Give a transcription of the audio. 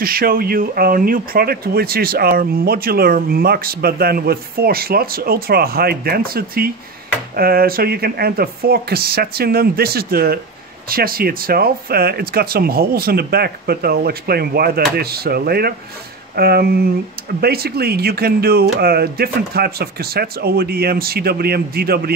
To show you our new product, which is our modular MUX, but then with 4 slots, ultra high density. So you can enter 4 cassettes in them. This is the chassis itself. It's got some holes in the back, but I'll explain why that is later. Basically, you can do different types of cassettes, OEDM, CWDM, DWDM.